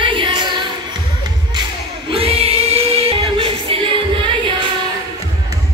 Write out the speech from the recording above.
Мы вселенная.